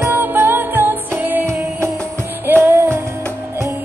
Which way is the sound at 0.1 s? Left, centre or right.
Right.